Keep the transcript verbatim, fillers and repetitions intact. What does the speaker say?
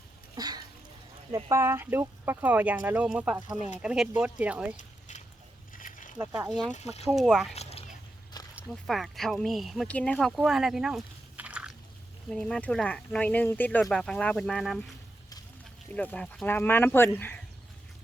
เดี๋ยวปลาดุกปลาคออย่างละโลเมื่อฝากพ่อแม่ก็ไปเฮ็ดบดพี่น้องเอ้ย แล้วก็อิหยังมักถั่ว มาฝากเฒ่าแม่มากินในครอบครัวอะไรพี่น้อง วันนี้มาธุระหน่อยหนึงติดรถบ่าวฝั่งลาวเพิ่นมานำ ติดรถบ่าวฝั่งลาวมานำเพิ่น